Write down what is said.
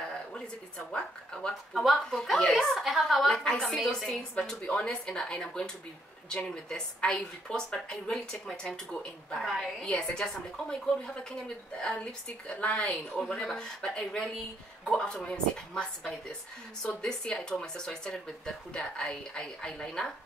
What is it? It's a workbook. A workbook. Oh, Yes. yeah, I have a workbook. Like I see those Amazing. things, but to be honest, and I'm going to be genuine with this, I repost, but I really take my time to go and buy. Buy. Yes, I'm like, oh my god, we have a Kenyan with a lipstick line or whatever. But I rarely go out of my way and say I must buy this. So this year I told myself, so I started with the Huda eyeliner.